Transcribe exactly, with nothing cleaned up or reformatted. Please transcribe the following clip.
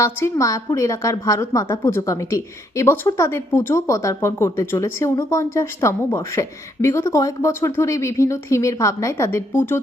প্রাচীন মায়াপুর এলাকার ভারত মাতা পুজো কমিটি এবছর তাদের পুজো পদার্পণ করতে চলেছে উনপঞ্চাশতম বর্ষে। বিগত কয়েক বছর ধরে বিভিন্ন থিমের ভাবনায় তাদের পুজো।